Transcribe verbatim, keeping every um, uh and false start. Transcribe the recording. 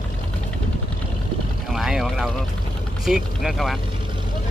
Ra ngoài rồi bắt đầu nó siết nữa các bạn.